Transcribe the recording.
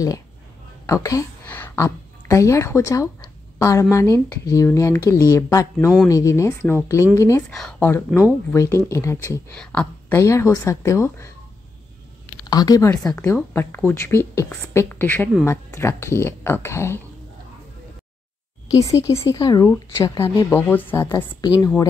Okay, आप तैयार हो जाओ परमानेंट रियूनियन के लिए, but no neediness, no clinginess और no waiting energy. आप तैयार हो सकते हो, आगे बढ़ सकते हो, बट कुछ भी एक्सपेक्टेशन मत रखिए। ओके, किसी किसी का रूट चक्रा में बहुत ज़्यादा स्पिन हो रहा।